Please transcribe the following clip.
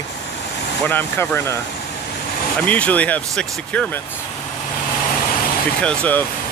When I'm covering I'm usually have 6 securements because of